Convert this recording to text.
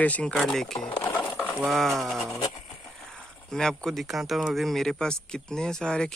Racing car लेके। वाह, मैं आपको दिखाता हूँ अभी मेरे पास कितने सारे।